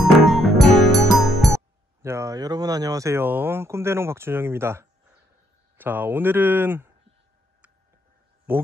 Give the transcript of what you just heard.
자, 여러분 안녕하세요. 꿈대농 박준영입니다. 자, 오늘은